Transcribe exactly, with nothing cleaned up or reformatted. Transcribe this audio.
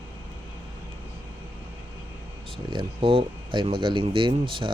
So yan po ay magaling din sa